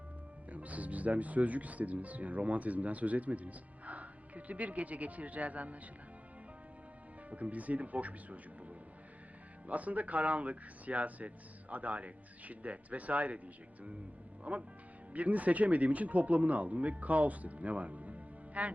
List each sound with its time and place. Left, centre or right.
0.5 s speech: right
7.3 s speech: right
9.6 s speech: right